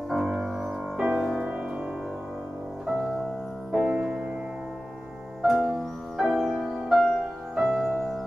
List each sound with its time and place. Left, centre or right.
0.1 s music: centre
1.4 s music: right
3.7 s music: centre
5.4 s music: centre